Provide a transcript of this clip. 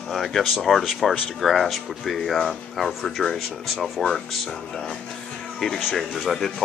I guess the hardest parts to grasp would be how refrigeration itself works and heat exchangers. I did